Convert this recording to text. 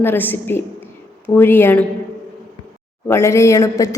Recipe പൂരിയാണ്. വളരെ എളുപ്പത്തിൽ.